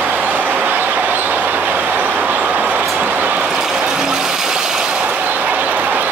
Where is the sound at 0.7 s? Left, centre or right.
Right.